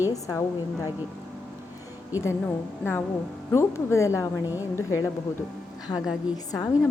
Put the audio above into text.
ಸಾವು ಎಂದಾಗಿ. ಇದನ್ನು ನಾವು ರೂಪ ಬದಲಾವಣೆ ಎಂದು ಹೇಳಬಹುದು. ಹಾಗಾಗಿ ಸಾವಿನ.